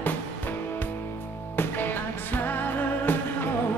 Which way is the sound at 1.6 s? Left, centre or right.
Left.